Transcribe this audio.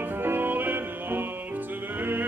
Fall in love today.